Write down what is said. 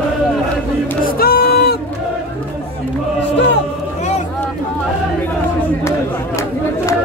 Stop! Stop!